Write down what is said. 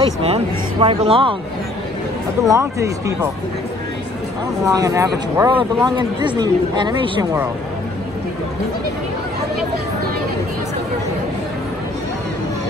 Place, man. This is where I belong. I belong to these people. I don't belong in Avatar World. I belong in Disney Animation World.